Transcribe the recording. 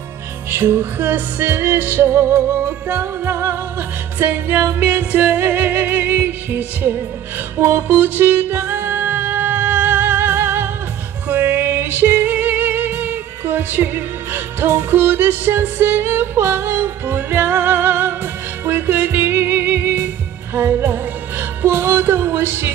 如何厮守到老？怎样面对一切？我不知道。回忆过去，痛苦的相思忘不了。为何你还来拨动我心？